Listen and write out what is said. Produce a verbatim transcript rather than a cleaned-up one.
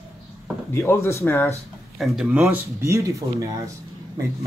The oldest mask and the most beautiful mask made.